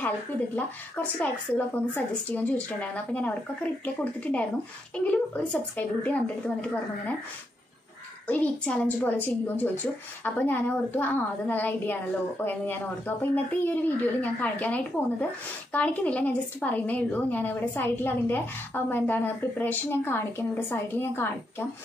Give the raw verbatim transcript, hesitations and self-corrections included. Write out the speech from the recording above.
Help ചെയ്തിട്ടുള്ള കുറച്ച് പാക്സുകളൊക്കെ ഒന്ന് സജസ്റ്റ് ചെയ്യുമെന്ന് ചോദിച്ചിട്ടുണ്ടായിരുന്നു. അപ്പോൾ ഞാൻ അവർക്കൊക്കെ റിപ്ലൈ കൊടുത്തിട്ടുണ്ടായിരുന്നു. എങ്കിലും ഒരു സബ്സ്ക്രൈബർ കുട്ടി നമ്മുടെ അടുത്ത് വന്നിട്ട് പറഞ്ഞു ഇങ്ങനെ ഒരു വീക്ക് ചാലഞ്ച് പോലെ ചെയ്യുമോ എന്ന് ചോദിച്ചു. അപ്പോൾ ഞാൻ ഓർത്തു ആ അത് നല്ല ഐഡിയ ആണല്ലോ എന്ന് ഞാൻ ഓർത്തു. അപ്പോൾ ഇന്നത്തെ ഈ ഒരു വീഡിയോയിൽ ഞാൻ കാണിക്കാനായിട്ട് പോകുന്നത് കാണിക്കുന്നില്ല, ഞാൻ ജസ്റ്റ് പറയുന്നേ ഉള്ളൂ. ഞാൻ ഇവിടെ സൈഡിൽ അതിന്റെ എന്താണ് പ്രിപ്പറേഷൻ ഞാൻ കാണിക്കാം, ഇവിടെ സൈഡിൽ ഞാൻ കാണിക്കാം.